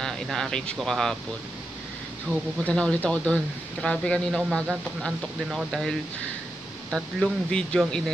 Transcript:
Ina-arrange ko kahapon. So, pupunta na ulit ako doon. Grabe, kanina umaga, antok na antok din ako dahil tatlong video ang.